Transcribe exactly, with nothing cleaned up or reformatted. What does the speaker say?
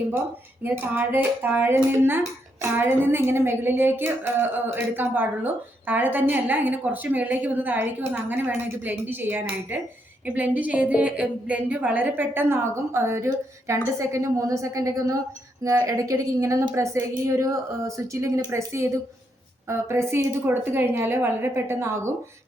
ചെയ്യുമ്പോൾ ഇങ്ങനെ താഴെ താഴെ നിന്ന് താഴെ നിന്ന് ഇങ്ങനെ മുകളിലേക്ക് എടുക്കാൻ പാടുള്ളൂ. താഴെ തന്നെയല്ല, ഇങ്ങനെ കുറച്ച് മുകളിലേക്ക് വന്ന് താഴേക്ക് വന്ന് അങ്ങനെ വേണം ഇത് ബ്ലെൻഡ് ചെയ്യാനായിട്ട്. ഈ ബ്ലെൻഡ് ചെയ്ത് ബ്ലെൻഡ് വളരെ പെട്ടെന്നാകും. ഒരു രണ്ട് സെക്കൻഡ് മൂന്ന് സെക്കൻഡൊക്കെ ഒന്ന് ഇടയ്ക്കിടയ്ക്ക് ഇങ്ങനെ ഒന്ന് പ്രസ്, ഈ ഒരു സ്വിച്ചിൽ ഇങ്ങനെ പ്രസ് ചെയ്ത് പ്രസ് ചെയ്ത് കൊടുത്തു കഴിഞ്ഞാൽ വളരെ പെട്ടെന്നാകും.